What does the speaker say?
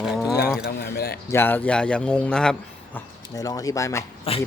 ทุกอย่างจะทำงานไม่ได้ อย่างงนะครับอ่ะไหนลองอธิบายใหม่อธิ